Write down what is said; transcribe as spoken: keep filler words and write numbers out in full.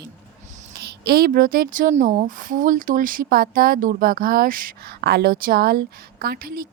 এই ব্রতের জন্য ফুল, তুলসী পাতা, দূর্বাঘাস, আলো চাল, কাঁঠালি।